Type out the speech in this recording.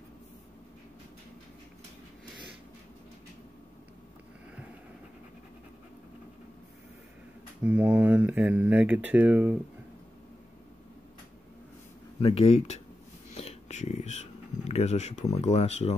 1 and negative, negate. Jeez, I guess I should put my glasses on.